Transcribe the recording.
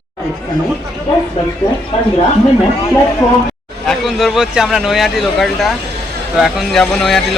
এখন ধরবো হচ্ছে আমরা নৈহাটি লোকালটা। তো এখন যাবো নৈহাটি।